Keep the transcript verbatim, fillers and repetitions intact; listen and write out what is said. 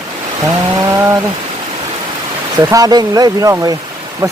อ่า เสือท่าเด้งเลยพี่น้องเลย